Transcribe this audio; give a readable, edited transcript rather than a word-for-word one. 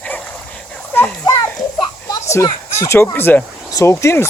Su çok güzel. Soğuk değil mi?